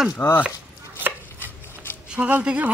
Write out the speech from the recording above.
সকাল থেকে।